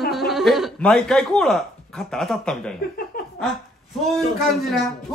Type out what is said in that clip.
え、毎回コーラ買ったら当たったみたいな。あ、そういう感じな。